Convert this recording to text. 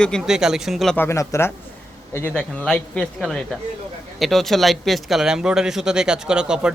কিন্তু এই কালেকশনগুলো পাবেন আপনারা। এই যে দেখেন light paste colour, এটা হচ্ছে light paste colour, embroidery সুতা দিয়ে কাজ করা, কপার।